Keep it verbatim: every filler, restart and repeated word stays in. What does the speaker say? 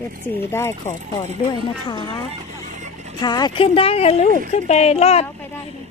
FC ได้ขอพรด้วยนะคะ ค่ะขึ้นได้ค่ะลูกขึ้นไปลอด ไปได้.